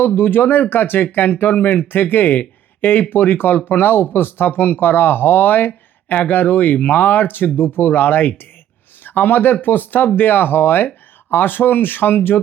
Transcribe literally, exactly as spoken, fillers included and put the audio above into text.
দুজনের কাছে ক্যান্টনমেন্ট থেকে এই পরিকল্পনা উপস্থাপন করা হয় এগারোই মার্চ দুপুর আড়াইটে। আমাদের প্রস্তাব দেয়া হয় আসন সমঝোতা।